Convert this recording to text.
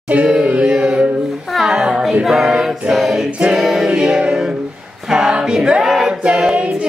To you. Happy birthday to you. Happy birthday.